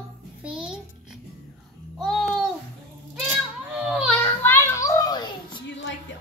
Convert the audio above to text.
Pink. Oh, I like orange. You like the